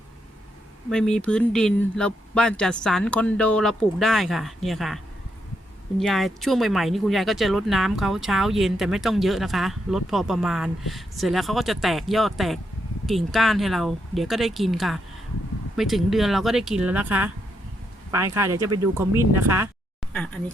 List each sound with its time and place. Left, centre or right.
0.9 s speech: centre
6.0 s speech: centre
20.1 s speech: centre